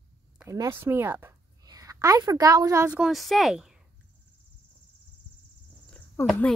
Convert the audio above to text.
They messed me up. I forgot what I was going to say. Oh man.